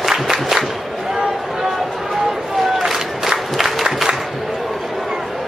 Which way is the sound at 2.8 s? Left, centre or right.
Centre.